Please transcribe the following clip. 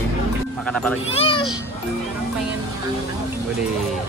Makan apa lagi? Sekarang pengen Widih.